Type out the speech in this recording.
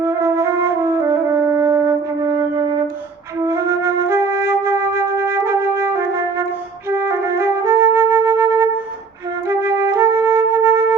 (no speech)